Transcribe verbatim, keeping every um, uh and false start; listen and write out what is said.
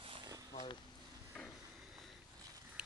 Mal.